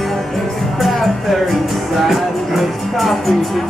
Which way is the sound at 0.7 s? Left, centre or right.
Centre.